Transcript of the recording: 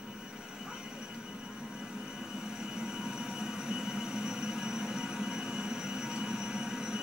(no speech)